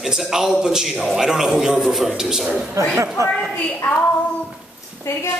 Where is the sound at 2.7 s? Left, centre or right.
Right.